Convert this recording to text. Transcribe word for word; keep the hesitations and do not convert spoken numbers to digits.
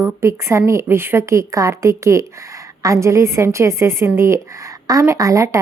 Pics అన్ని విశ్వకి, కార్తీక్కి అంజలి send చేసేసింది. ఆమె అలా.